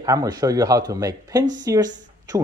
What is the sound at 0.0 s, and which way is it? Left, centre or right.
Speech, centre.